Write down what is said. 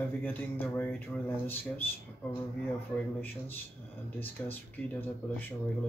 Navigating the regulatory landscapes, overview of regulations, discuss key data protection regulations.